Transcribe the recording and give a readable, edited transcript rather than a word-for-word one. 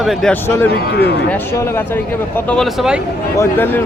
150 হলে বিক্রি হবে। 150 হলে বেচা বিক্রি হবে। কত বলেছে ভাই? 45।